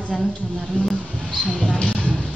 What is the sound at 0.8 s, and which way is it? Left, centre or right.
Speech, left.